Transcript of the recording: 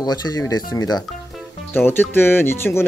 채집이 됐습니다. 자, 어쨌든 이 친구는